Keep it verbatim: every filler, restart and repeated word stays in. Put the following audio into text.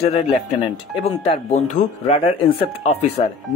Lieutenant এবং তার বন্ধু রাডার ইনসেপ্ট অফিসার।